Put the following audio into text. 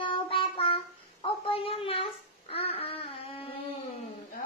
No, Peppa, open your mouth.